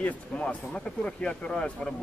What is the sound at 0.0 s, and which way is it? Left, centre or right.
Speech, centre.